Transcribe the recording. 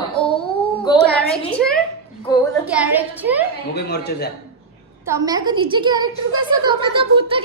ଓ character. ମୁଁ ବି ମରଚ ଯା। ତମେ ଆଗ ନିଜେ କ୍ୟାରେକ୍ଟରକୁ ଆସ, ତମେ ତ ଭୂତ।